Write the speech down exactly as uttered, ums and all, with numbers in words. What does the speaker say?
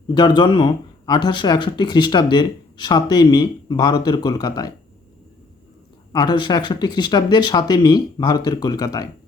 যার জন্ম আঠারোশো একষট্টি খ্রিস্টাব্দের সাতই মে ভারতের কলকাতায়। আঠারোশো একষট্টি খ্রিস্টাব্দের সাতই মে ভারতের কলকাতায়।